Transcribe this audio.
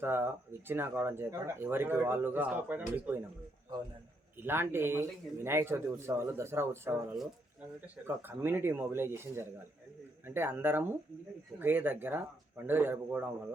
విచ్ఛిన్నం కావడం చేత ఎవరికి వాళ్ళుగా విడిపోయినాము. అవునండి. ఇలాంటి వినాయక చవితి ఉత్సవాలు, దసరా ఉత్సవాలలో ఒక కమ్యూనిటీ మొబిలైజేషన్ జరగాలి. అంటే అందరము ఒకే దగ్గర పండుగ జరుపుకోవడం వల్ల.